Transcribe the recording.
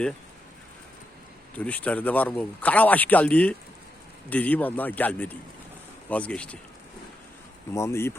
Dönüşlerde var mı? Karabaş geldi dediğim anda gelmedi. Vazgeçti. Dumanlı iyi.